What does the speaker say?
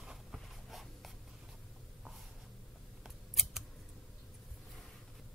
(no speech)